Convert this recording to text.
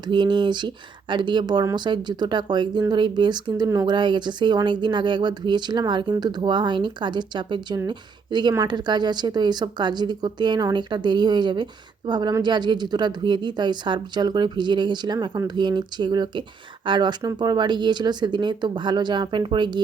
ধুয়ে নিয়েছি। আর এদিকে বরমশাইয়ের জুতোটা কয়েকদিন ধরেই বেশ কিন্তু নোংরা হয়ে গেছে, সেই অনেক দিন আগে একবার ধুয়েছিলাম, আর কিন্তু ধোয়া হয়নি কাজের চাপের জন্যে। এদিকে মাঠের কাজ আছে, তো এইসব কাজ যদি করতে যাই না অনেকটা দেরি হয়ে যাবে। তো ভাবলাম যে আজকে জুতোটা ধুয়ে দিই, তাই সার্ফ জল করে ভিজিয়ে রেখেছিলাম, এখন ধুয়ে নিচ্ছি এগুলোকে। আর অষ্টম পর বাড়ি গিয়েছিলো সেদিনে, তো ভালো জামা প্যান্ট পরে গিয়ে।